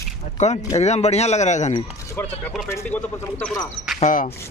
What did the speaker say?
कौन एकदम बढ़िया लग रहा है धनी। पूरा पेंटिंग होता, पूरा चमकता पूरा। हाँ।